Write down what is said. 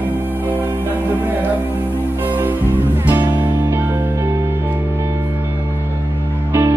นั่นคือแม่ครับ